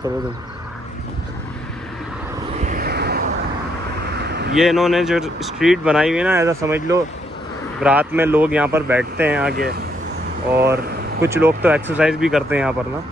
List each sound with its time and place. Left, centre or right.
2.6 s a sound: right
4.6 s speech: centre
9.5 s speech: right
10.5 s speech: centre